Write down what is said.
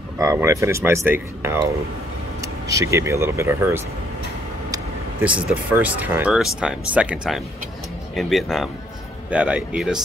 When I finished my steak, now she gave me a little bit of hers. This is the second time in Vietnam that I ate a